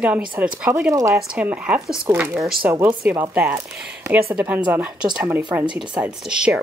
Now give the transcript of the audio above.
Gum. He said it's probably going to last him half the school year, so we'll see about that. I guess it depends on just how many friends he decides to share.